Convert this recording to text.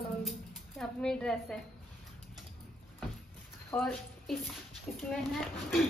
यहाँ पे मेरी ड्रेस है और इसमें है।